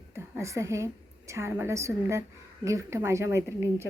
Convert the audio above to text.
तर असं हे छान मला सुंदर गिफ्ट माझ्या मैत्रिणींच्या.